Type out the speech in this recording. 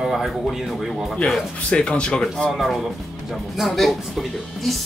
はい、ここにいるのかよく分かってない。いやいや、不正監視係です。ああ、なるほど。じゃあもうなのでずっと見てる。一